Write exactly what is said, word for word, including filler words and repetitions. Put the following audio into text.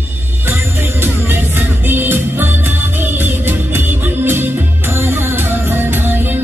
ആൺപെണ്ണുങ്ങൾ.